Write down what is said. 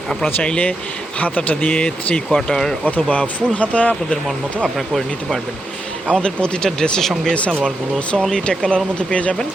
আপনারা চাইলে হাতাটা দিয়ে 3/4 অথবা ফুল হাতা আপনাদের মন মতো আপনারা করে নিতে পারবেন। আমাদের প্রতিটা ড্রেসের সঙ্গে সালোয়ারগুলো সলিড এক কালারের মধ্যে পেয়ে যাবেন।